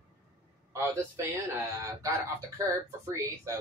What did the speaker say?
Oh, this fan, got it off the curb for free, so.